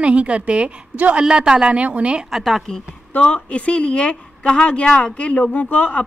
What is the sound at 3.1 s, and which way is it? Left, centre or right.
A woman's voice, left.